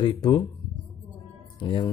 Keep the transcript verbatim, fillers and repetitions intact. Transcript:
Ribu yang.